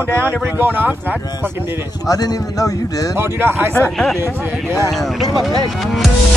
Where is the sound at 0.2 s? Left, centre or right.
Right.